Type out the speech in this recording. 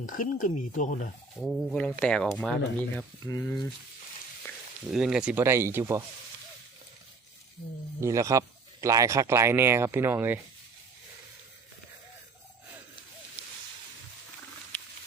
ขึ้นก็มีตัวคนน่ะ โอ้กำลังแตกออกมาแบบนี้ครับ มื้ออื่นก็สิบ่ได้อีกอยู่บ่ นี่แหละครับหลายคักหลายแน่ครับพี่น้องเอ้ย